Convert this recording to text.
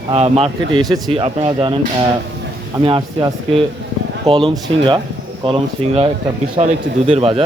মার্কেটে এসেছি। আপনারা জানেন, আমি আসছি আজকে কলম সিংড়া। কলম সিংড়া একটা বিশাল একটি দুধের বাজার।